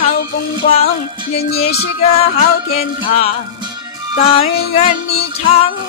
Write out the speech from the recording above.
好风光，原也是个好天堂。但愿你常。